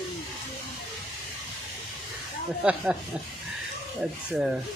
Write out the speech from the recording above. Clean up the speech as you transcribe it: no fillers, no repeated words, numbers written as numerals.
Acha.